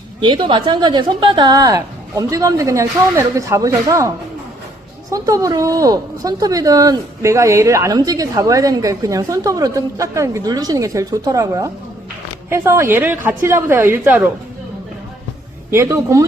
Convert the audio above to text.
얘도 마찬가지예요. 손바닥 엄지검지 그냥 처음에 이렇게 잡으셔서 손톱이든 내가 얘를 안 움직이게 잡아야 되니까 그냥 손톱으로 좀 약간 이렇게 누르시는 게 제일 좋더라고요. 해서 얘를 같이 잡으세요. 일자로. 얘도 고무.